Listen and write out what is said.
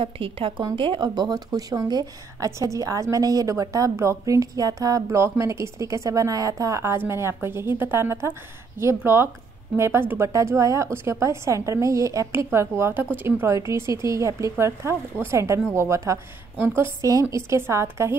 सब ठीक ठाक होंगे और बहुत खुश होंगे। अच्छा जी, आज मैंने ये दुपट्टा ब्लॉक प्रिंट किया था। ब्लॉक मैंने किस तरीके से बनाया था आज मैंने आपको यही बताना था। ये ब्लॉक मेरे पास दुपट्टा जो आया उसके ऊपर सेंटर में ये एप्लिक वर्क हुआ था, कुछ एम्ब्रॉयडरी सी थी, ये एप्लिक वर्क था वो सेंटर में हुआ हुआ था। उनको सेम इसके साथ का ही।